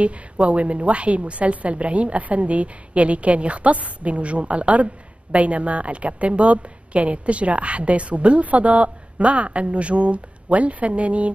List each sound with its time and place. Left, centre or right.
0.0 s a woman's voice: right